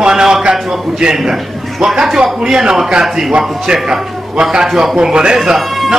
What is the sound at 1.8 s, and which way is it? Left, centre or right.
A man's voice, centre.